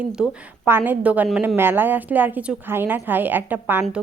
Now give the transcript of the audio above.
কিন্তু পানের দোকান, মানে মেলায় আসলে আর কিছু খাই না খাই, একটা পান তো।